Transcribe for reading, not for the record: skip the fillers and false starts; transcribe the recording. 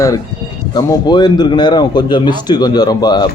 இருக்கு. நம்ம போயிருந்திருக்க நேரம் கொஞ்சம் மிஸ்ட்டு கொஞ்சம் ரொம்ப.